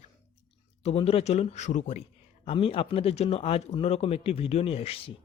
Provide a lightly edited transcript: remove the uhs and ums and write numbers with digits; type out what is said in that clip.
তো বন্ধুরা, চলুন শুরু করি। আমি আপনাদের জন্য আজ অন্যরকম একটি ভিডিও নিয়ে এসেছি।